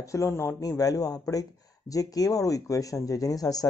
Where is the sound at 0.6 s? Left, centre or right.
Left.